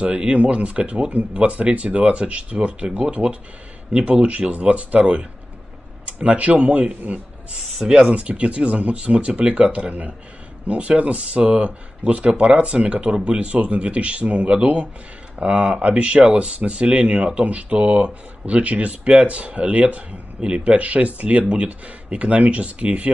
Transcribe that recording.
И можно сказать, вот 23-24 год, вот не получилось, 22-й. На чем мой связан скептицизм с мультипликаторами? Ну, связан с госкорпорациями, которые были созданы в 2007 году. Обещалось населению о том, что уже через 5 лет или 5-6 лет будет экономический эффект.